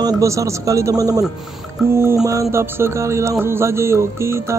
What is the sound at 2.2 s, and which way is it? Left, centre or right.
Speech, right.